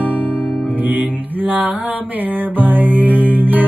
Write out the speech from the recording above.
Nhìn lá me bay.